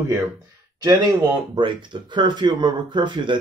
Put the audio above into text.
Here. Jenny won't break the curfew. Remember, curfew,